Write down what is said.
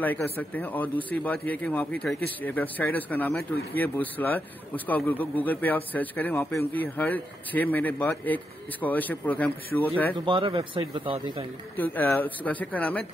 Apply कर सकते हैं। और दूसरी बात यह कि वहाँ की टर्किश वेबसाइट है, उसका नाम है तुर्की बुर्सलार। उसको आप गूगल पे आप सर्च करें, वहाँ पे उनकी हर 6 महीने बाद एक स्कॉलरशिप प्रोग्राम शुरू होता है। दोबारा वेबसाइट बता दें काइंडली। तो वेबसाइट का नाम है।